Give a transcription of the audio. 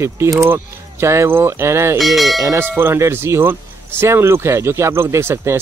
50 हो, चाहे वो ये NS 400Z हो, सेम लुक है जो कि आप लोग देख सकते हैं।